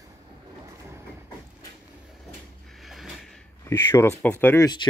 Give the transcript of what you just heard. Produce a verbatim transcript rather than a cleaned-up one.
Еще раз повторюсь.